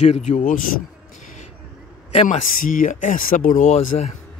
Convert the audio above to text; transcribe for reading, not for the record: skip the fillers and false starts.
Cheiro de osso, é macia, é saborosa.